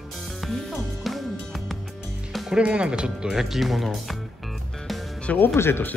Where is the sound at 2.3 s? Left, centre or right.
Centre.